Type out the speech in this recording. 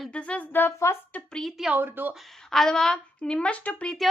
This is the first ಪ್ರೀತಿ ಅವ್ರದ್ದು, ಅಥವಾ ನಿಮ್ಮಷ್ಟು ಪ್ರೀತಿ.